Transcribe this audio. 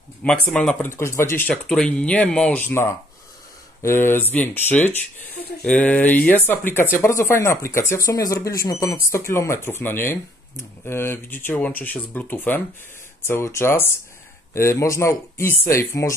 Maksymalna prędkość 20, której nie można zwiększyć. Jest aplikacja, bardzo fajna aplikacja. W sumie zrobiliśmy ponad 100 km na niej. Widzicie, łączy się z Bluetoothem cały czas. Można e-save,